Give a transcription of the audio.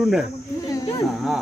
है। हाँ।